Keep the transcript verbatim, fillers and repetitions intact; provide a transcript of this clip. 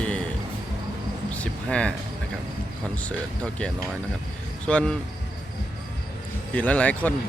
สิบห้า นะครับคอนเสิร์ตเถ้าแก่น้อยนะครับ ส่วน ที่หลาย ๆ คน